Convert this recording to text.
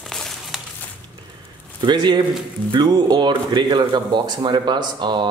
तो गाइस ये ब्लू और ग्रे कलर का बॉक्स हमारे पास।